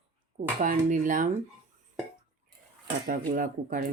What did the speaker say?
Cooker নিলাম, পাতাগুলা কুকারের।